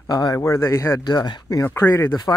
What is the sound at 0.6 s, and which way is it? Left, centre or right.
Speech, left.